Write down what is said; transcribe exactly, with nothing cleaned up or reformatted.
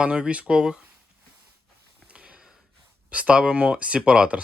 Військових. Ставимо сепаратор.